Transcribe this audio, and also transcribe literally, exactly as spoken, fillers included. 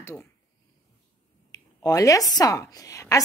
Olha só.